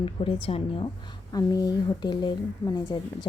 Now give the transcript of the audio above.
করে জানিও। আমি এই হোটেলের মানে।